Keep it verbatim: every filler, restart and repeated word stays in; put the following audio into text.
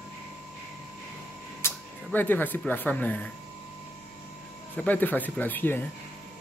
Ça n'a pas été facile pour la femme, là. Ça n'a pas été facile pour la fille, hein.